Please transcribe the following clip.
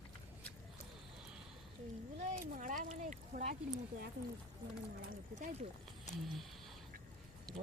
এইগুলো এই মারা মানে খোরাকির মতো এখন মানে মারা হচ্ছে, তাই তো?